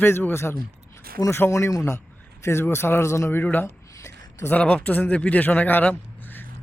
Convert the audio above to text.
ফেসবুকে ছাড়ুন, কোনো সময় নিব না ফেসবুকে ছাড়ার জন্য ভিডিওটা। তো যারা ভাবতেছেন যে বিদেশ অনেক আরাম।